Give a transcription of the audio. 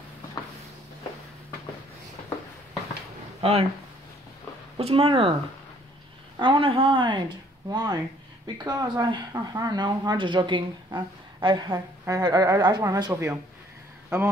Hi. What's the matter? I want to hide. Why? Because I don't know. I'm just joking. I just want to mess with you. I'm